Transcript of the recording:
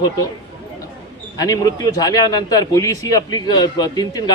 होतो आणि मृत्यू झाल्यानंतर पोलीसही आपली तीन तीन.